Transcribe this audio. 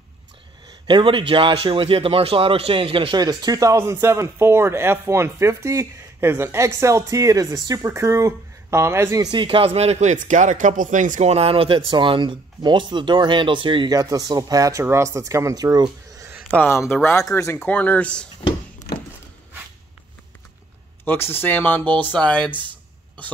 Hey everybody, Josh here with you at the Marshall Auto Exchange. Going to show you this 2007 Ford F-150. It is an XLT. It is a SuperCrew. As you can see, cosmetically, it's got a couple things going on with it. So on most of the door handles here, you got this little patch of rust that's coming through. The rockers and corners looks the same on both sides.